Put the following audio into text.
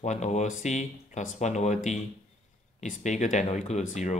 1 over c plus 1 over d is bigger than or equal to 0.